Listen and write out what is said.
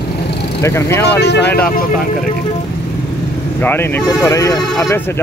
लेकिन मियाँ वाली साइड आपको तंग करेगी। गाड़ी निकल तो रही है, अब इससे।